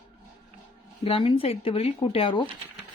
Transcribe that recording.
ग्रामीण साहित्यावरील खोटे आरोप.